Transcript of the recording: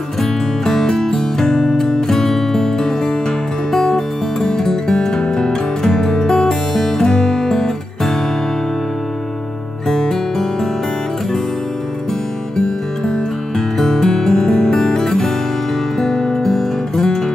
(no speech)